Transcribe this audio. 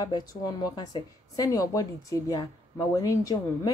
Abɛto hɔ nom ɔka sɛ sɛnea ɔbɔde tie biara ma w'ani ngye ho.